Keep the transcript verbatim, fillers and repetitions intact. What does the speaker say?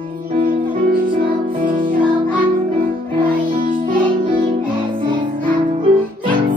Krušnou křižovatku, projíždění beze zmatku. Jak